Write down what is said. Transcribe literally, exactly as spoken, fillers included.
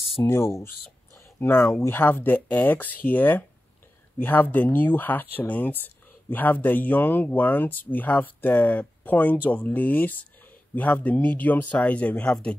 Snails. Now we have the eggs here, we have the new hatchlings, we have the young ones, we have the points of lace, we have the medium size, and we have the